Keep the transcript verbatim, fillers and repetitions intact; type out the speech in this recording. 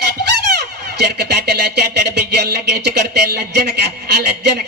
చెరక తాటల చాటడ బియ్యం లగేజ్ కొడితే లజ్జనక ఆ లజ్జనక.